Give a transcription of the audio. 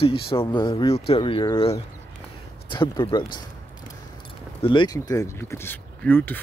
See some real terrier temperament. The Laekington, look at this beautiful.